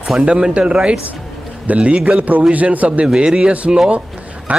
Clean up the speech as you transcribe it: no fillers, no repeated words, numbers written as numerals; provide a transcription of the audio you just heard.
Fundamental rights, the legal provisions of the various law.